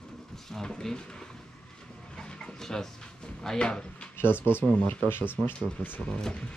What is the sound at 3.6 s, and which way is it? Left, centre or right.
Speech, left.